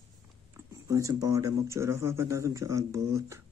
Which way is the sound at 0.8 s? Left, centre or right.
Centre.